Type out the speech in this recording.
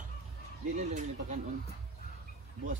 Di nila ni pakanon. Buwas.